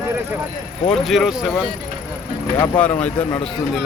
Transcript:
407 వ్యాపారం అయితే నడుస్తుంది.